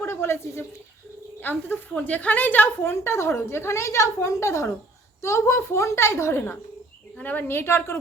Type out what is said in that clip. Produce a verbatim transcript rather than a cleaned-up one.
করে বলেছি যে অন্তত ফোন, যেখানেই যাও ফোনটা ধরো, যেখানেই যাও ফোনটা ধরো, তবুও ফোনটাই ধরে না। এখানে আবার নেটওয়ার্কের।